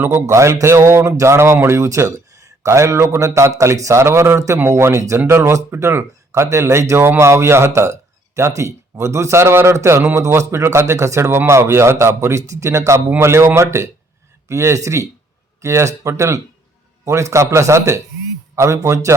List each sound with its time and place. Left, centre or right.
0.0 s speech: right